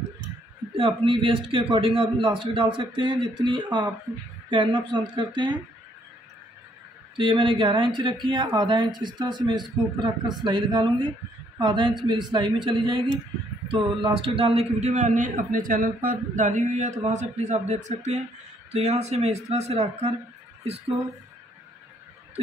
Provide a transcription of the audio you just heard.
अपनी वेस्ट के अकॉर्डिंग आप इलास्टिक डाल सकते हैं जितनी आप पहनना पसंद करते हैं। तो ये मैंने 11 इंच रखी है, आधा इंच इस तरह से मैं इसको ऊपर रखकर सिलाई लगा लूँगी, आधा इंच मेरी सिलाई में चली जाएगी। तो इलास्टिक डालने की वीडियो मैंने अपने चैनल पर डाली हुई है, तो वहाँ से प्लीज़ आप देख सकते हैं। तो यहाँ से मैं इस तरह से रख कर इसको।